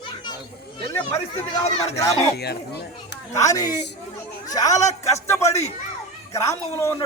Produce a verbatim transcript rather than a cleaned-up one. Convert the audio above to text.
వెళ్ళే పరిస్థితి కాదు మన గ్రామం. కానీ చాలా కష్టపడి గ్రామంలో ఉన్న.